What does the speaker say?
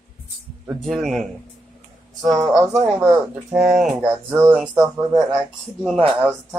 Legitimately. So I was learning about Japan and Godzilla and stuff like that, and I kid you not, I was